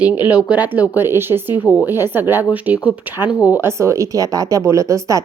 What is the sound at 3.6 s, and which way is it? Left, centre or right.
Speech, right.